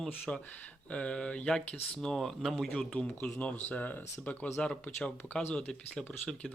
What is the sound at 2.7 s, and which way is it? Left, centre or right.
Speech, left.